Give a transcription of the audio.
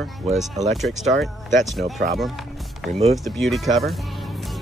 Was electric start, that's no problem. Remove the beauty cover.